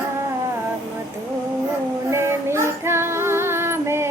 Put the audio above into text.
મધુને મીઠા.